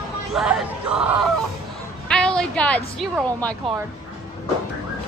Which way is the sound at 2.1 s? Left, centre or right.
Centre.